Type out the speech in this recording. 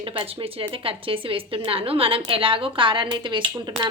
పచ్చిమిర్చిని అయితే కట్ చేసి వేస్తున్నాను. మనం ఎలాగో కారాన్ని అయితే వేసుకుంటున్నాం.